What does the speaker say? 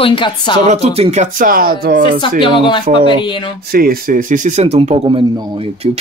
Incazzato. Soprattutto incazzato. Se sappiamo com'è Paperino. Sì, si sente un po' come noi, più.